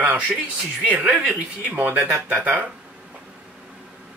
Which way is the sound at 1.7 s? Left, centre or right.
Right.